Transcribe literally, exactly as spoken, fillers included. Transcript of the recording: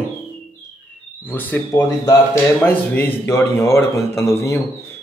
Você pode dar até mais vezes, de hora em hora, quando ele tá novinho.